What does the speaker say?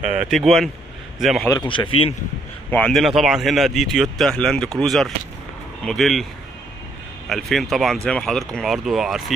تيجوان زي ما حضراتكم شايفين. وعندنا طبعا هنا دي تويوتا لاند كروزر موديل 2000 طبعا زي ما حضراتكم برضه عارفين.